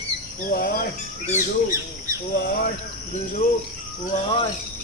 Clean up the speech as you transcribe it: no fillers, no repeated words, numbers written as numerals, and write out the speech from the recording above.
Waheguru Waheguru Waheguru.